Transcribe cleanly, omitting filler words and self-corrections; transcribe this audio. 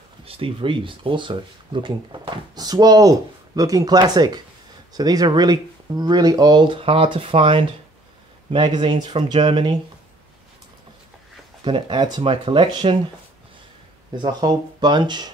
Steve Reeves also looking swole, looking classic. So these are really, really old, hard to find magazines from Germany. I'm going to add to my collection. There's a whole bunch.